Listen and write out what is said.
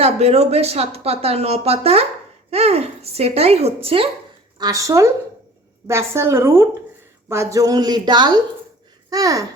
বেরোবে 7 পাতা 9 পাতা, হ্যাঁ, সেটাই হচ্ছে আসল ব্যাসাল রুট বা জংলি ডাল। হ্যাঁ।